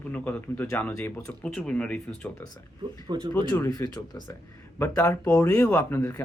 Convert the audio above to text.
কথা, তুমি তো জানো যে এবছর প্রচুর পরিমাণে রিফিউজ চলতেছে, প্রচুর রিফিউজ চলতেছে, বাট তারপরেও আপনাদেরকে।